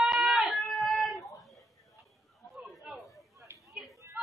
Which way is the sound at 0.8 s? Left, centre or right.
Centre.